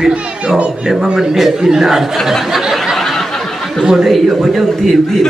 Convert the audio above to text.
Oh, 5 mennit ilang. Kemudian iyâ bhâjâng dhibi'.